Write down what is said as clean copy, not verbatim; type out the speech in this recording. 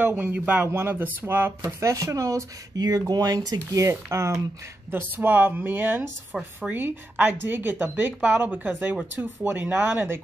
When you buy one of the Suave Professionals, you're going to get the Suave Men's for free. I did get the big bottle because they were $2.49 and they